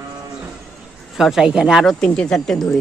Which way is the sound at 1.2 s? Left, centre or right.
Centre.